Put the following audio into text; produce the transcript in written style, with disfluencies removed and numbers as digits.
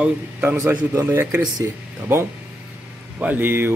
Tá nos ajudando aí a crescer, tá bom? Valeu!